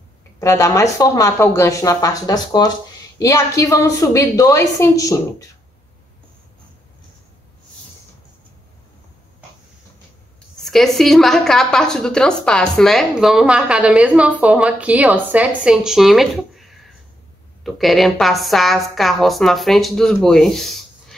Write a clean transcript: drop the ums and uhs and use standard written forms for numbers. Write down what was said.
Para dar mais formato ao gancho na parte das costas. E aqui vamos subir 2 centímetros. Esqueci de marcar a parte do transpasso, né? Vamos marcar da mesma forma aqui, ó, 7 centímetros. Tô querendo passar as carroças na frente dos bois.